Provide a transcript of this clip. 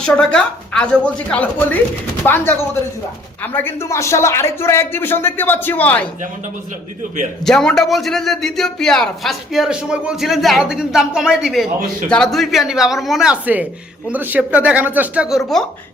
500 টাকা। আজও বলছি কালো বলি, পাঞ্জা কবুতরের জোড়া। আমরা কিন্তু মার্শাল্লাহ আরেক জোড়া এক্সিবিশন দেখতে পাচ্ছি ভাই। যেমনটা বলছিলাম দ্বিতীয় পেয়ার। যেমনটা বলছিলেন যে দ্বিতীয় পেয়ার, ফার্স্ট পেয়ারের সময় বলছিলেন যে আলাদা কিন্তু দাম কমাই দিবেন। অবশ্যই। যারা দুই পেয়ার নিবে, আমার মনে আছে। বন্ধুরা, শেপটা দেখানোর চেষ্টা করব।